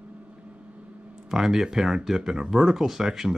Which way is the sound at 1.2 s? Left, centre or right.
Centre.